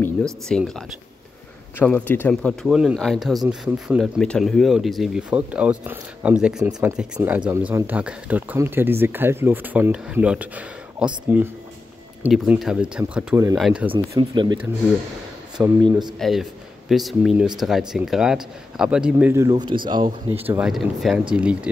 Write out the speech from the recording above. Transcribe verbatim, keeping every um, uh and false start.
Minus zehn Grad. Schauen wir auf die Temperaturen in eintausendfünfhundert Metern Höhe und die sehen wie folgt aus. Am sechsundzwanzigsten, also am Sonntag, dort kommt ja diese Kaltluft von Nordosten. Die bringt teilweise Temperaturen in eintausendfünfhundert Metern Höhe von minus elf bis minus dreizehn Grad. Aber die milde Luft ist auch nicht weit entfernt, die liegt